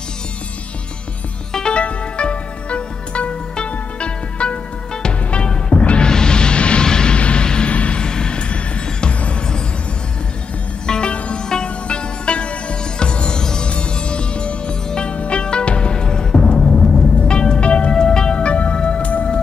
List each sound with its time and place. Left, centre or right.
1.5 s music: centre
10.9 s music: centre
17.2 s music: centre